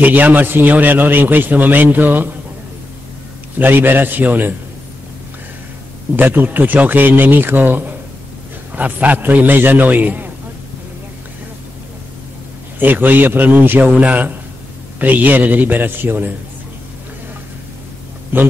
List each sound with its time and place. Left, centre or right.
0.0 s a man's voice: right
3.5 s a man's voice: right
6.1 s a man's voice: right
12.7 s a man's voice: right
18.3 s a man's voice: right